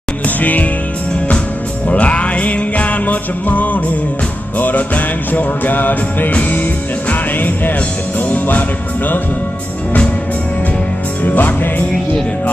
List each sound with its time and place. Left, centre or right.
0.4 s music: left
1.9 s music: left
11.2 s music: left